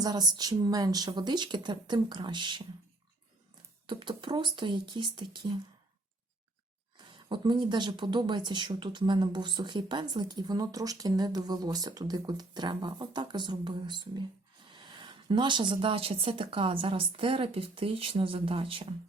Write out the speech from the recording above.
Зараз чим менше водички, тим краще. Тобто просто якісь такі. От мені даже подобається, що тут в мене був сухий пензлик, і воно трошки не довелося туди, куди треба. Отак і зробили собі. Наша задача — це така зараз терапевтична задача.